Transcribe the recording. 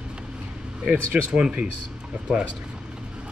It's just one piece of plastic.